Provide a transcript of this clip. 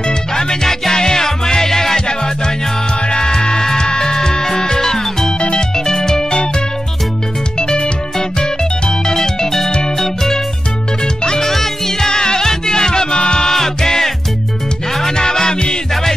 Bamenya kiage omoeria gacha gotonyora. Mama basira gontiga ndomoke. Nabana baminta.